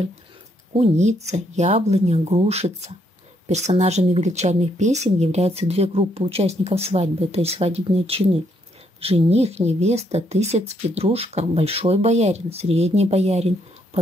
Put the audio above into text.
Куница, яблоня, грушица. Персонажами величальных песен являются две группы участников свадьбы, то есть свадебные чины. Жених, невеста, тысяцкий, дружка, большой боярин, средний боярин,